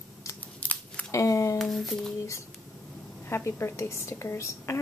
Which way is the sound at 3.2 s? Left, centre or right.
Left.